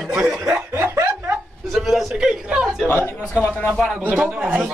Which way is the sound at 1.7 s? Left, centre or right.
Centre.